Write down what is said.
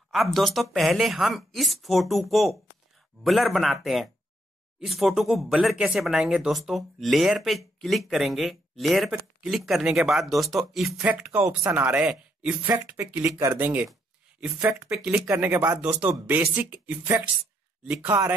अब दोस्तों पहले हम इस फोटो को ब्लर बनाते हैं। इस फोटो को ब्लर कैसे बनाएंगे दोस्तों, लेयर पे क्लिक करेंगे। लेयर पे क्लिक करने के बाद दोस्तों इफेक्ट का ऑप्शन आ रहा है, इफेक्ट पे क्लिक कर देंगे। इफेक्ट पे क्लिक करने के बाद दोस्तों बेसिक इफेक्ट्स लिखा आ रहा है।